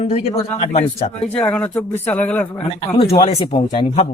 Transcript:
হয়েছে কাটমানির চাপে। এই যে এখনো 24 সাল হয়ে গেল, মানে এখনো জল এসে পৌঁছায়নি, ভাবুন।